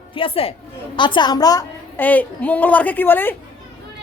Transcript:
ঠিক আছে? আচ্ছা, আমরা এই মঙ্গলবারকে কি বলি?